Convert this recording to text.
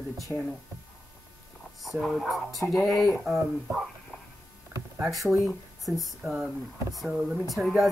The channel. So today, actually, since so let me tell you guys.